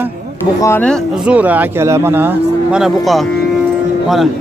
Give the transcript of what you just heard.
Buqani zo'ri akalar, mana. Mana buqa. Mana.